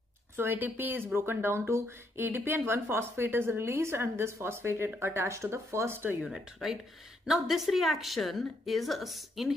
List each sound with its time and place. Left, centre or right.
0.4 s speech: right
6.3 s a woman's voice: centre